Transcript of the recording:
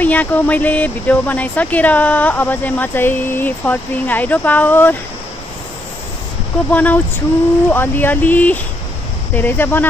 यहाँको मैले भिडियो बनाइसकेर अब चाहिँ म चाहिँ फर्पिङ हाइड्रो पावर को बनाउँछु अलिअलि, धेरै चाहिँ।